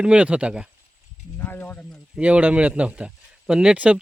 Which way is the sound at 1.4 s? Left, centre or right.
Left.